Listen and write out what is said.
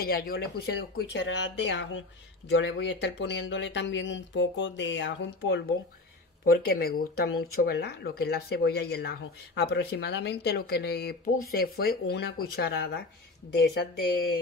Ya yo le puse 2 cucharadas de ajo. Yo le voy a estar poniéndole también un poco de ajo en polvo, porque me gusta mucho, ¿verdad? Lo que es la cebolla y el ajo. Aproximadamente lo que le puse fue una cucharada de esas de